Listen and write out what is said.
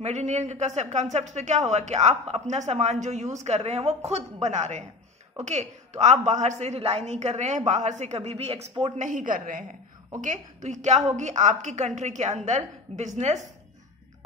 Made in India का concept से क्या होगा कि आप अपना सामान जो यूज़ कर रहे हैं वो खुद बना रहे हैं। ओके, तो आप बाहर से रिलाई नहीं कर रहे हैं, बाहर से कभी भी एक्सपोर्ट नहीं कर रहे हैं। ओके, तो क्या होगी आपकी कंट्री के अंदर बिजनेस।